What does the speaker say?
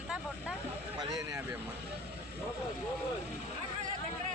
ఎంత బుట్ట? 1550 అమ్మ.